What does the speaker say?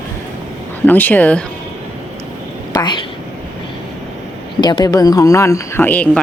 น้องเชอ ไป เดี๋ยวไปเบิ่งห้องนอนเฮาเองก่อน.